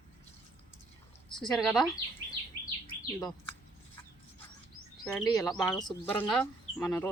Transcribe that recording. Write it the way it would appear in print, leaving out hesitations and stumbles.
చూసారు కదా, ఇదో చూడండి, ఇలా బాగా శుభ్రంగా మన.